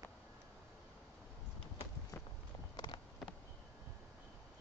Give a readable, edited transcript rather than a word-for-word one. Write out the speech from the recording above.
(no speech)